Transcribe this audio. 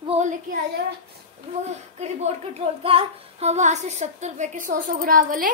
वो लेके आ जाए वो remote control car, हम वहाँ से 70 रुपए के 100-100 ग्राम वाले।